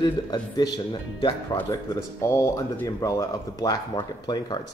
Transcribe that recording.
Edition deck project that is all under the umbrella of the Black Market Playing Cards.